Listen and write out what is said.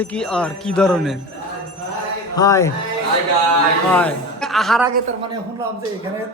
কি আর কি ধরনের? High high. আহার আগে তার মানে শুনলাম যে এখানে।